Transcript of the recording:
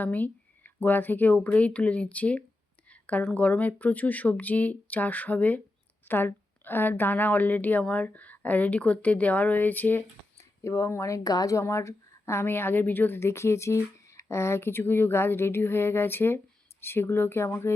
আমি গোড়া থেকে উপরেই তুলে নিচ্ছি, কারণ গরমে প্রচুর সবজি চাষ হবে। তার দানা অলরেডি আমার রেডি করতে দেওয়া রয়েছে এবং অনেক গাছও আমার, আমি আগের ভিডিওতে দেখিয়েছি, কিছু কিছু গাছ রেডি হয়ে গেছে, সেগুলোকে আমাকে।